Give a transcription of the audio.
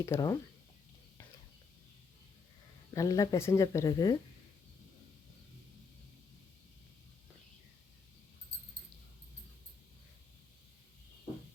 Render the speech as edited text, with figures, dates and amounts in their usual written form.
நல்லா பிசைஞ்ச பிறகு.